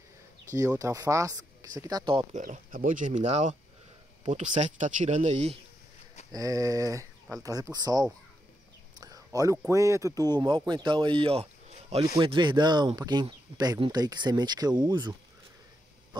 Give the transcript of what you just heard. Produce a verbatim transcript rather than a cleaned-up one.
Aqui outra alface. Isso aqui tá top, galera. Acabou de germinar, ó. Ponto certo, tá tirando aí. É, para trazer pro sol. Olha o coentro, turma. Olha o coentão aí, ó. Olha o coentro verdão. Pra quem pergunta aí que semente que eu uso.